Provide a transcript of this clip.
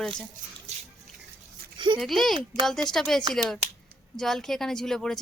দেখলি জল তেষ্টা পেয়েছিল, জল খেয়ে এখানে ঝুলে পড়েছে।